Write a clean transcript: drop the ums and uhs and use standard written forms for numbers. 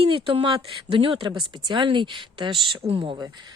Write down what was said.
Томат, до нього треба спеціальні теж умови.